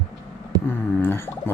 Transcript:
นะหมด